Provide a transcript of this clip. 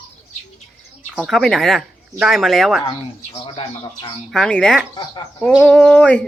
ของเขาไปไหนล่ะ ได้มาแล้วอ่ะ พังเขาก็ได้มากับพัง พังอีกแล้ว โอ้ย